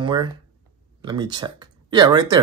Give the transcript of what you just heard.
Let me check. Yeah, right there.